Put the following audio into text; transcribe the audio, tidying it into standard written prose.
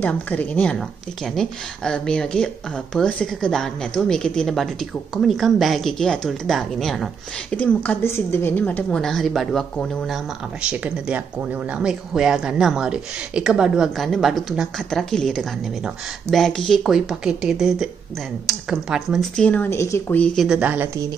Dump කරගෙන යනවා. ඒ කියන්නේ මේ වගේ පර්ස් එකක දාන්න නැතුව මේකේ තියෙන බඩු ටික ඔක්කොම නිකන් බෑග් එකේ ඇතුළට දාගෙන යනවා. ඉතින් මොකද්ද සිද්ධ වෙන්නේ? මට මොනා හරි බඩුවක් ඕනේ වුණාම, අවශ්‍ය කරන දෙයක් ඕනේ වුණාම ඒක හොයාගන්න අමාරුයි. එක බඩුවක් ගන්න බඩු තුනක් හතරක් එළියට ගන්න වෙනවා. බෑග් එකේ කොයි පොකෙට් එකේද, දැන් කම්පාර්ට්මන්ට්ස් තියෙනවනේ, ඒකේ කොයි එකේද දාලා තියෙන්නේ.